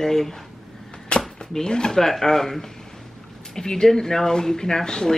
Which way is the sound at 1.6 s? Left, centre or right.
Left.